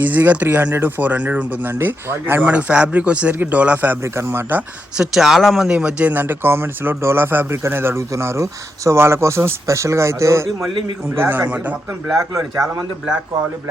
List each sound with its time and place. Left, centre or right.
0.0 s speech: right
4.0 s a man's voice: right
4.9 s speech: centre
5.6 s a man's voice: centre; by 10.5 s right
11.1 s speech: right